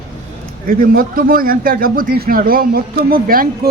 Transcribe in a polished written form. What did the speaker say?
ఇది మొత్తము ఎంత డబ్బు తీసినాడో మొత్తము బ్యాంకు.